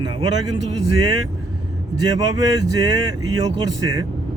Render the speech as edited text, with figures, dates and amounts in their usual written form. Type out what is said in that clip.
না। ওরা কিন্তু যেভাবে যে ইয়ে করছে।